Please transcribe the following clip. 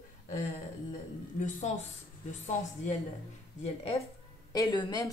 Le sens ديال F est le même.